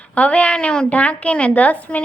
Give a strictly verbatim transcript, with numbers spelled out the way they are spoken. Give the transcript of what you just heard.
હવે આને હું ઢાંકીને દસ મિનિટ.